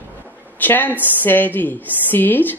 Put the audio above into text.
Çend serî sîr.